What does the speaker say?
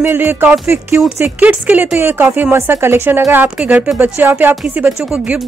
मिल रही है काफी क्यूट से किड्स के लिए, तो ये काफी मस्त सा कलेक्शन। अगर आपके घर पे बच्चे या फिर आप किसी बच्चों को गिफ्ट।